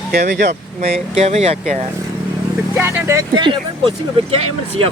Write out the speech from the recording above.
แกไม่ชอบไม่แกไม่อยากแก่ แกะนั่นเด็กแกะแล้วมันบ่ซื้อไปแกะมันเสีย